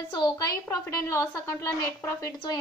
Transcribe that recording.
जो काही profit and loss अकाउंटला नेट प्रॉफिट जो.